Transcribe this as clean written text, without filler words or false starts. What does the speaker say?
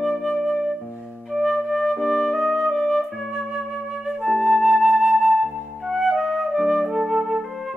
(no speech)